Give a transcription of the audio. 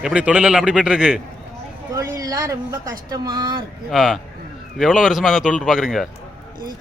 எப்படி தொழிலெல்லாம் எப்படி போயிட்டு இருக்கு? தொழிலெலாம் ரொம்ப கஷ்டமாக இருக்கு. இது எவ்வளோ வருஷமாக இந்த தொழில் பார்க்குறீங்க? இது.